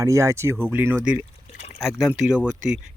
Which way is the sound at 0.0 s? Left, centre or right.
Right.